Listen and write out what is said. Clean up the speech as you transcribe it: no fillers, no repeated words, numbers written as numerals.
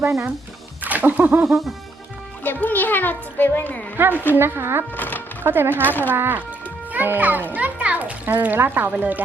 ว่ายน้ำ เดี๋ยวพรุ่งนี้ให้เราจะไปว่ายน้ำ ห้ามกินนะครับ เข้าใจไหมคะแพรวา เต่าเต่า เออล่าเต่าไปเลยไป